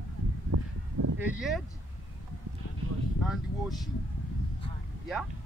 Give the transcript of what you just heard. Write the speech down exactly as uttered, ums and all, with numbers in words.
Eri egi hand washing ya.